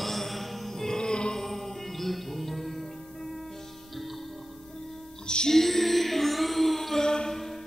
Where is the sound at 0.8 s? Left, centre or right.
Left.